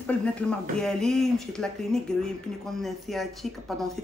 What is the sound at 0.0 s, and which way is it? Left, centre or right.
Speech, centre.